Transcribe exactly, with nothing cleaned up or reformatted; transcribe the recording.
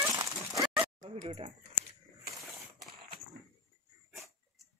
ଭିଡ଼ିଓଟା।